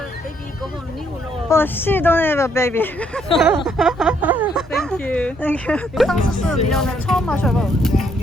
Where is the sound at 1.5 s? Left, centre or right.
Centre.